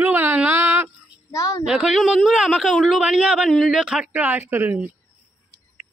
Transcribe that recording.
উল্লু বানায় না। দেখো বন্ধুরা, আমাকে উল্লু বানিয়ে আবার নিজে খাচ্ছে আইসক্রিম।